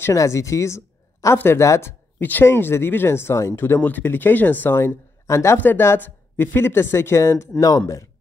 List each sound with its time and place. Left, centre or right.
0.1 s speech: left